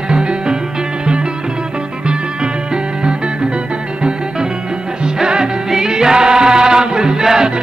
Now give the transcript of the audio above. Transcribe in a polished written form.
أشهد ليام ولات.